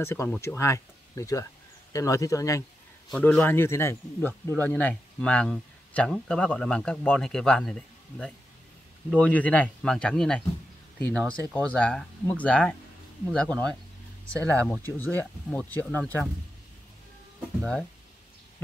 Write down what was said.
Sẽ còn 1,2 triệu, được chưa? Em nói thế cho nó nhanh. Còn đôi loa như thế này cũng được, đôi loa như này, màng trắng, các bác gọi là màng carbon hay cái van này đấy. Đấy. Đôi như thế này, màng trắng như này thì nó sẽ có giá, mức giá của nó ấy, sẽ là 1,5 triệu ạ, 1.500.000. Đấy.